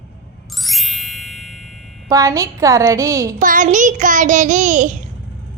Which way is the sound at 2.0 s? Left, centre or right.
Centre.